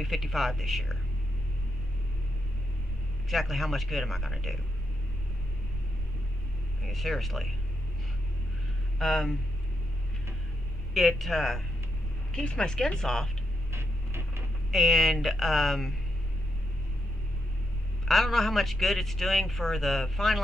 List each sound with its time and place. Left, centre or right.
0.0 s a man's voice: centre
3.3 s a man's voice: centre
6.8 s a man's voice: centre
8.9 s speech: centre
10.9 s a man's voice: centre
12.4 s speech: centre
13.7 s a sound: right
14.7 s a man's voice: centre
18.0 s a man's voice: centre